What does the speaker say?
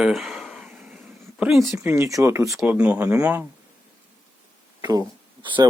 В принципі, нічого тут складного нема. То все.